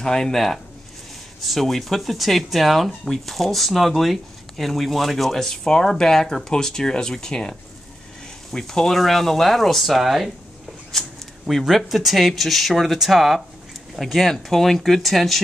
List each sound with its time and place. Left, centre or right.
0.0 s speech: centre
5.5 s speech: centre
10.9 s speech: centre
11.4 s speech: centre